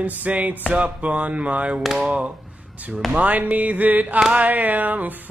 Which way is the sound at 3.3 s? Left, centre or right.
Right.